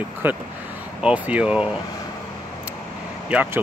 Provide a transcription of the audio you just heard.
cut off your actual